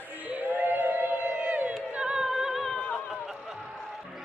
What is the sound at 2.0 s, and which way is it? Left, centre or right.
Music, centre.